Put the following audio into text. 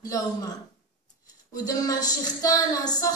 ܠܘܡܐ. ܘܕܡܫܝܚܬܢܐ ܨܚ